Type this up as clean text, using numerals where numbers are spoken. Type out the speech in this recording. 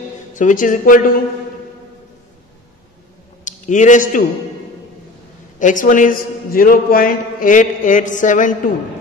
So which is equal to e raised to x1 is 0.8872.